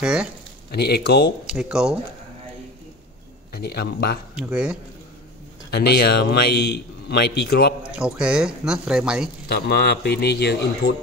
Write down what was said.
អានេះ echo។ Echo។ អានេះ M bass។ OK។ អានេះ mic ពីរគ្រាប់។ OK ណាស្រេម៉ៃ។ តបមកពីនេះយើង input។